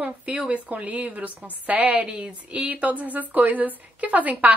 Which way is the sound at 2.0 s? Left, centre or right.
Right.